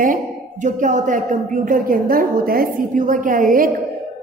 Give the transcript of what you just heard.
है जो क्या होता है कंप्यूटर के अंदर होता है। सीपीयू का क्या है, एक।